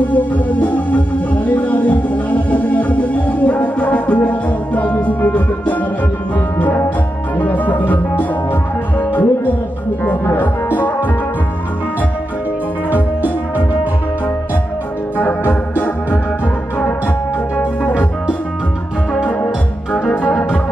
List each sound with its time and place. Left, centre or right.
0.1 s music: left
7.3 s music: left
10.4 s music: left
15.1 s music: left
17.6 s music: left
19.2 s music: left